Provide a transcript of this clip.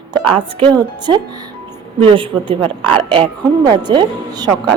তো আজকে হচ্ছে বৃহস্পতিবার, আর এখন বাজে সকাল।